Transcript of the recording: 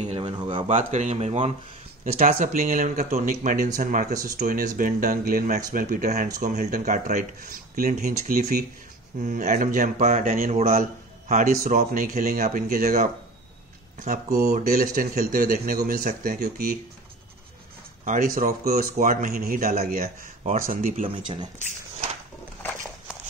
11 होगा। बात करेंगे मेलबोर्न स्टार्स का प्लेइंग 11 का, तो Nick Maddinson, Marcus Stoinis, Ben Dunk, Glenn Maxwell, Peter Handscomb, Hilton Cartwright, Clint Hinchliffe, Adam Zampa, Daniel Worrall, Haris Rauf नहीं खेलेंगे। आप इनके जगह आपको डेल स्टेन खेलते हुए देखने को मिल सकते हैं, क्योंकि हारिस रॉफ को स्क्वाड में ही नहीं डाला गया है, और संदीप लमिछाने।